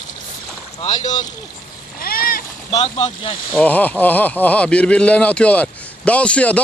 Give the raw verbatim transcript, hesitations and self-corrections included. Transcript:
Alo. Bak bak gel. Aha aha aha, birbirlerine atıyorlar. Dal suya dal.